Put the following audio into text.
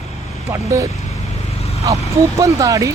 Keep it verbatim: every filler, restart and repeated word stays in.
പണ്ട് അപ്പൂപ്പൻ താടി.